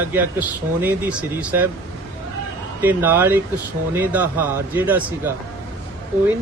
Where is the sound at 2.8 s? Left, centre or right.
Centre.